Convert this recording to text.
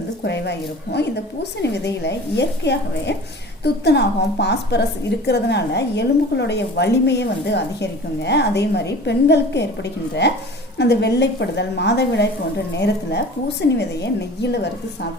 குறைவாக இருக்கும். இந்த பூசணி விதையில் இயற்கையாகவே துத்தநாகம், பாஸ்பரஸ் இருக்கிறதுனால எலும்புகளுடைய வலிமையை வந்து அதிகரிக்குங்க. அதே மாதிரி பெண்களுக்கு ஏற்படுகின்ற அந்த வெள்ளைப்படுதல், மாதவிடாய் போன்ற நேரத்தில் பூசணி விதையை நெய்யில் வறுத்து சாப்பிட்டு